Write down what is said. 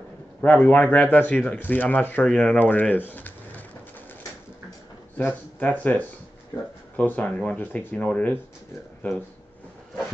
Robert, you want to grab that? So you, 'cause I'm not sure you don't know what it is. So that's this. Okay. Cosign. You want to just take so you know what it is? Yeah. Those.